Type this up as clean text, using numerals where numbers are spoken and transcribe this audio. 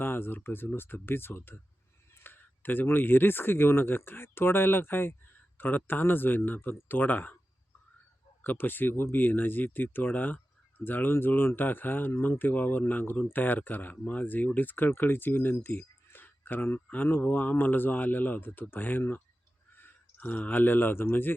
10,000 रुपयाचं नुसतं बीज होतं. त्याच्यामुळे हे रिस्क घेऊ नका. काय तोडायला काय थोडा ताणच होईल ना, पण तोडा. कपाशी उभी आहे ना जी, ती तोडा, जाळून जुळून टाका आणि मग ते वावर नांगरून तयार करा. माझी एवढीच कळकळीची विनंती, कारण अनुभव आम्हाला जो आलेला होता तो भयान आलेला होता. म्हणजे.